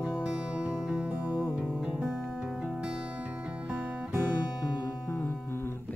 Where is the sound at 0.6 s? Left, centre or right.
Right.